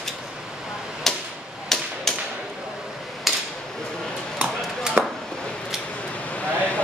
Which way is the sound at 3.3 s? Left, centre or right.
Centre.